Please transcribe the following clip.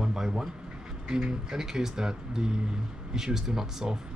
One by one. In any case that the issue is still not solved,